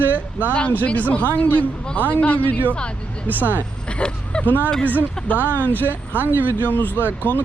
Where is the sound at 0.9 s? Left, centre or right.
Left.